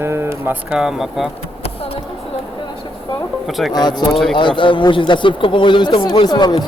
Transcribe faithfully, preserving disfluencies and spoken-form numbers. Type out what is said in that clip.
Maska, mapa. Stanę chwileczkę na szybko. A co? Poczekaj, wyłączę mikrofon. A, a musisz za szybko, bo możemy z tobą porozmawiać.